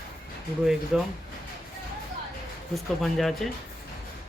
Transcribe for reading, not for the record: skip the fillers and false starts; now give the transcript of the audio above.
পুরো একদম খুস্কো পাঞ্জা আছে।